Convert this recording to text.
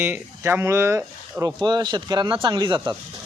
त्यामुळं रोपं शेतकऱ्यांना चांगली जातात.